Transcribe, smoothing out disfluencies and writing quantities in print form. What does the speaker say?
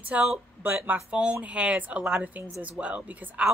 But my phone has a lot of things as well because I